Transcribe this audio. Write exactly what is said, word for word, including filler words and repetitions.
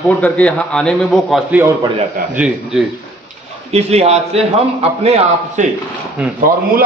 Import करके यहाँ आने में वो कॉस्टली और पड़ जाता है। जी जी। इस लिहाज से हम अपने आप से फार्मूला।